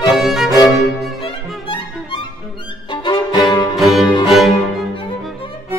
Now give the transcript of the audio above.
(no speech)